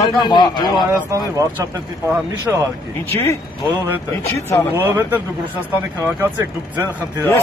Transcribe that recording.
Դու Հայաստանի վարչապետի պահը մի շահարկի։ Ինչի՞։ Որովհետև Ինչի՞ ցավը։ Որովհետև դուք Ռուսաստանի քաղաքացի եք, դուք ձեր խնդիրը։